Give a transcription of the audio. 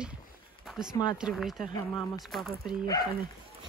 Высматривает, ага, мама с папой приехали.